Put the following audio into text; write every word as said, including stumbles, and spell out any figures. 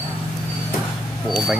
Bộ bánh.